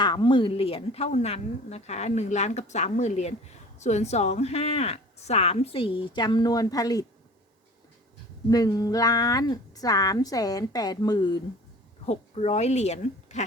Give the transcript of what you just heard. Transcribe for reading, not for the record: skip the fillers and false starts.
30,000 เหรียญเท่านั้นนะคะ1 ล้านกับ30,000เหรียญส่วน2534จำนวนผลิต 1,380,600 เหรียญค่ะ